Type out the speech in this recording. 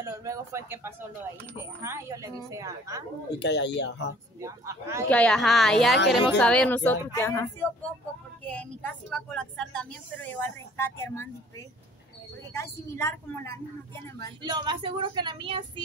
Luego fue que pasó lo de ahí, de ajá, yo le dije ajá. Y que hay ahí, ajá. Y que hay, ajá, ya queremos saber nosotros que ajá. Ha sido poco porque en mi casa iba a colapsar también, pero llegó al rescate Armando y P. Porque casi similar como la misma tienen, ¿vale? Lo más seguro que la mía sí.